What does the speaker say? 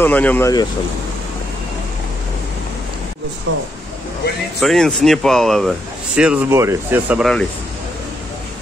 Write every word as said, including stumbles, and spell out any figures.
На нем навешан. Принц Непала. Все в сборе, все собрались.